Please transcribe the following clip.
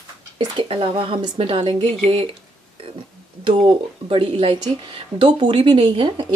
इसके अलावा हम इसमें डालेंगे ये 2 बड़ी इलायची, 2 पूरी भी नहीं है,